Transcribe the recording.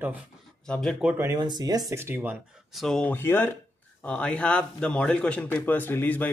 Of subject code 21CS61. So here I have the model question papers released by